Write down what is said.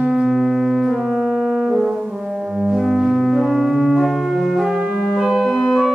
(no speech)